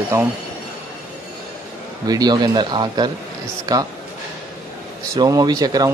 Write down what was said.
देता हूँ वीडियो के अंदर आकर इसका स्लोमो भी चेक कराऊँ।